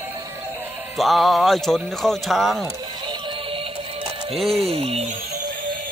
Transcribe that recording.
ไปชนเข้าช้าง เฮ้ย